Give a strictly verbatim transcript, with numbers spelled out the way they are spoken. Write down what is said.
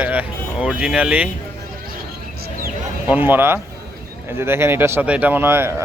Originally কোন মরা। এই যে দেখেন, এটার সাথে এটা মনে হয়।